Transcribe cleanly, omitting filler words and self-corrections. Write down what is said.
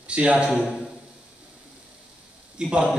Przyjaciół i partnerów.